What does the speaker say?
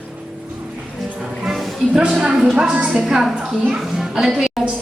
I proszę nam wybaczyć te kartki, ale to.